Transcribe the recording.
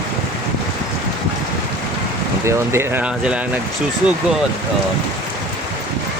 Unti-unti na naman sila nagsusugod. Oh.